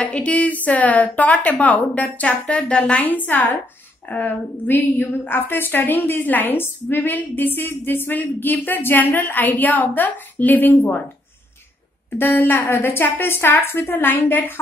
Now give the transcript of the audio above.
It is taught about the chapter. The lines are, after studying these lines, this will give the general idea of the living world. The chapter starts with a line that